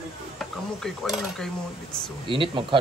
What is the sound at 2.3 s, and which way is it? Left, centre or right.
Speech, centre.